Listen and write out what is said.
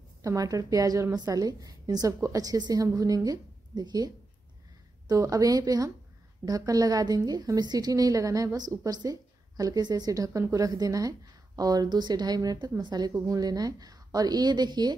टमाटर, प्याज और मसाले, इन सबको अच्छे से हम भूनेंगे। देखिए, तो अब यहीं पे हम ढक्कन लगा देंगे। हमें सीटी नहीं लगाना है, बस ऊपर से हल्के से ऐसे ढक्कन को रख देना है और 2 से 2.5 मिनट तक मसाले को भून लेना है। और ये देखिए।